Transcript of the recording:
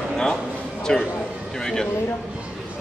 No? Two. Give me again.